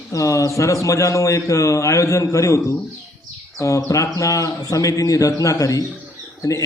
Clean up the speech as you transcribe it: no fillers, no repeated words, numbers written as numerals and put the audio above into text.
સરસ મજાનું એક આયોજન કર્યું હતું. પ્રાર્થના સમિતિની રચના કરી અને.